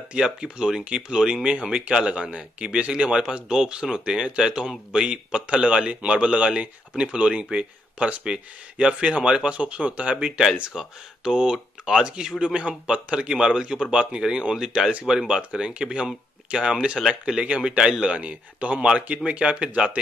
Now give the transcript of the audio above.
आती है आपकी फ्लोरिंग की। फ्लोरिंग में हमें क्या लगाना है कि बेसिकली हमारे पास दो ऑप्शन होते हैं, चाहे तो हम वही पत्थर लगा लें, मार्बल लगा लें अपनी फ्लोरिंग पे, फर्श पे, या फिर हमारे पास ऑप्शन होता है भी टाइल्स का। तो आज की इस वीडियो में हम पत्थर की, मार्बल के ऊपर बात नहीं करेंगे, ओनली टाइल्स के बारे में बात करेंगे कि भाई हम क्या है, हमने सेलेक्ट कर लिया कि हमें टाइल लगानी है, तो हम मार्केट में क्या फिर जाते।